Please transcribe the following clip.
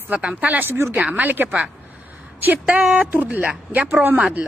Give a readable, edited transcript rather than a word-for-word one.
Там talashib yurgan Malika opa chetda turdilar, gapira olmadilar.